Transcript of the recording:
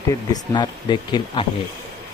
ते दिसणार देखील आहे.